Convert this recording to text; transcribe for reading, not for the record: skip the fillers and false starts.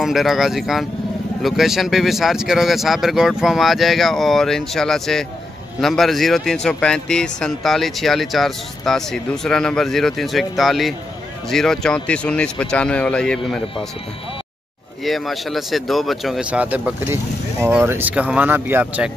डेरा Ghazi Khan. Location पे भी search करोगे साबिर गोट फार्म आ जाएगा। और इंशाल्लाह से नंबर 0335 47 46 487, दूसरा नंबर 0341 034 1995 वाला, ये भी मेरे पास होता है। ये माशाल्लाह से दो बच्चों के साथ है बकरी, और इसका हवाना भी आप चेक।